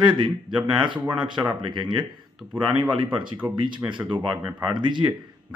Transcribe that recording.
दिन जब नया सुवर्ण अक्षर आप लिखेंगे तो पुरानी वाली पर्ची को बीच में से दो भाग में फाड़ दीजिए।